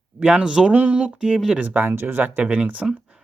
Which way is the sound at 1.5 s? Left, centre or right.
Right.